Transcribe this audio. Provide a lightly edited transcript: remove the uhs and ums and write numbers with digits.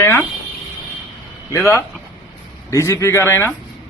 అయినా లేదా డీజీపీ గారైనా.